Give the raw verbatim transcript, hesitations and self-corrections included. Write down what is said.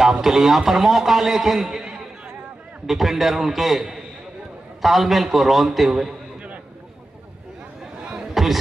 आपके लिए यहाँ पर मौका, लेकिन डिफेंडर उनके तालमेल को रौंदते हुए फिर।